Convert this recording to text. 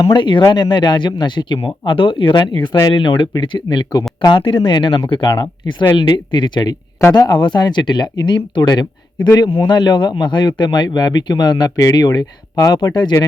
നമ്മുടെ ഇറാൻ എന്ന രാജ്യം നശിക്കുമോ, അതോ ഇറാൻ ഇസ്രായേലിനോട് പിടിച്ചു നിൽക്കുമോ? കാത്തിരുന്ന് തന്നെ നമുക്ക് കാണാം ഇസ്രായേലിന്റെ തിരിച്ചടി. കഥ അവസാനിച്ചിട്ടില്ല, ഇനിയും തുടരും. ഇതൊരു മൂന്നാം ലോക മഹായുദ്ധമായി വ്യാപിക്കുമെന്ന പേടിയോടെ പാവപ്പെട്ട.